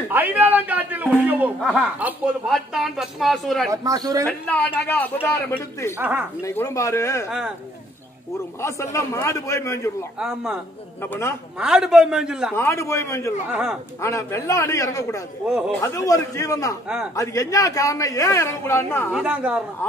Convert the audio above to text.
ஐவேலங்காட்டில் ஒழியவும். அப்போது பார்த்தான் பத்மாசுரன். பத்மாசுரன் வெள்ளாடாக அவதாரம் எடுத்து இன்னைக்கு கூட பாரு, ஒரு மாசம்ல மாடு போய் மேய்ஞ்சிடலாம். ஆமா, என்ன பண்ணா மாடு போய் மேய்ஞ்சிடலாம். மாடு போய் மேய்ஞ்சிடலாம். ஆனா வெள்ளாடு இறங்க கூடாது. அது ஒரு ஜீவன் தான். அது என்ன காரணம், ஏன் இறங்க கூடாதுன்னா காரணம்.